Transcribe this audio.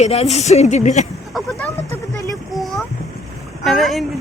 Gedərdi suyun dibinə. А куда мы так далеко? Hələ indi.